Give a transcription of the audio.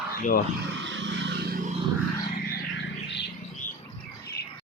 જો.